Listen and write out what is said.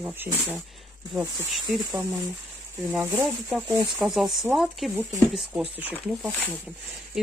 Вообще не знаю, 24, по-моему. Виноград такой, он сказал, сладкий, будто бы без косточек. Ну, посмотрим. И